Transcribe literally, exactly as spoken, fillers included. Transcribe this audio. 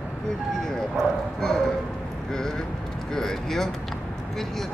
Good heel. Good, good, good. Heel. Good heel.